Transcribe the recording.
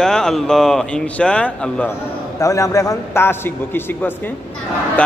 আল্লাহ, ইনশাআল্লাহ। তাহলে আমরা এখন তা শিখবো। কি শিখবো আজকে? তা।